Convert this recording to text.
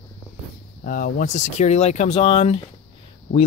Once the security light comes on, we